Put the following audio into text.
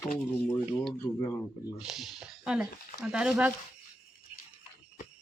અવળું હોય તો અડધું ગ્રહણ કરી નાખે. હાલે, આ તારો ભાગ.